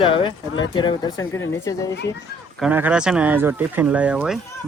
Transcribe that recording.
આવે એટલે અત્યારે હવે દર્શન કરીને નીચે જઈએ છીએ. ઘણા ખરા છે ને અહીંયા જો ટિફિન લાયા હોય.